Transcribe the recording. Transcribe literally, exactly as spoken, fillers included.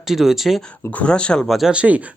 রয়েছে ঘোড়াশাল বাজার, সেই।